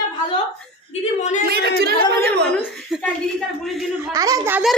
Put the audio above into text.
ভালো দিদি মনে ভালো মনের মানুষ, তাই দিদি তার বোনের জন্য আরে দাদার।